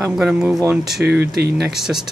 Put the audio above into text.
I'm going to move on to the next system.